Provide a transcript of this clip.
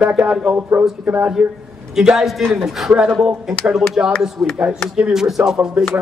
Back out, all the pros can come out here. You guys did an incredible, incredible job this week. I just give yourself a big round.